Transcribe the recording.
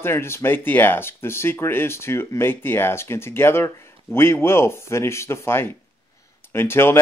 There and just make the ask. The secret is to make the ask, and together we will finish the fight. Until